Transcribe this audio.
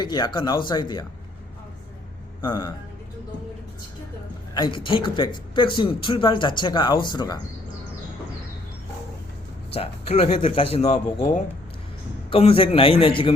약간 outside야. 어. 이게 좀 너무 이렇게 치켜들어서. 아니, 그 take back, 백스윙 출발 자체가 아웃으로 가. 자, 클럽 헤드를 다시 놓아보고 검은색 라인에 지금.